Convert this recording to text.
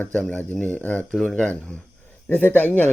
Macam lah jenis klon kan. Jadi saya tak ingat.